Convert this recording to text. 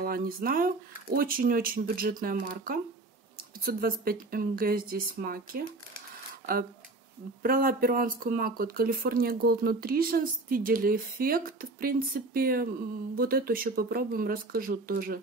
Не знаю. Очень-очень бюджетная марка. 525 мг здесь маки. Брала перуанскую маку от California Gold Nutrition. Видели эффект. В принципе, вот эту еще попробуем, расскажу тоже.